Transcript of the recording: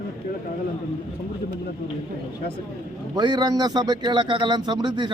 ಕೇಳಕ್ಕಾಗಲ್ಲ ಅಂತ ಸಮೃದ್ಧಿ ಮಂಜುನಾಥ್ ಅವರು ಹೇಳ್ತಾರೆ, ಶಾಸಕರು. ಬಹಿರಂಗ ಸಭೆ ಕೇಳೋಕ್ಕಾಗಲ್ಲ ಅಂತ ಸಮೃದ್ಧಿ.